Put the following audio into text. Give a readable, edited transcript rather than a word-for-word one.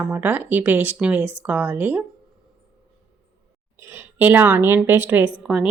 టమాటా ఈ పేస్ట్ని వేసుకోవాలి. ఇలా ఆనియన్ పేస్ట్ వేసుకొని.